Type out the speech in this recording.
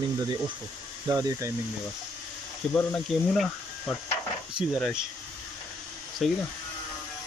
د دې وشو، دا دې ټایمینګ دی بس چې برنه کیمونه پټ سیده راشي، صحیح ده.